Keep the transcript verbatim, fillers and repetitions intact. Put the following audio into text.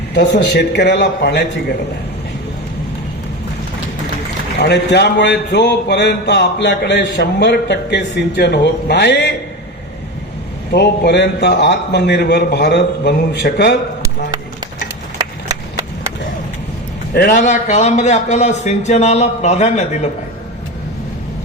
तसं शेतकऱ्याला पाण्याची गरज आहे आणि त्यामुळे जोपर्यंत आपल्याकडे शंभर टक्के सिंचन होत नाही, तोपर्यंत आत्मनिर्भर भारत बनवू शकत नाही. येणाऱ्या काळामध्ये आपल्याला सिंचनाला प्राधान्य दिलं पाहिजे.